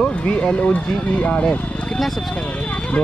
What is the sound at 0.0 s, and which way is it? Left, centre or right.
Speech, left.